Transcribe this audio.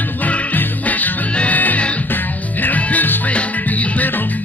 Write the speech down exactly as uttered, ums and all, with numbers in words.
The world in which we live, help each man be a better.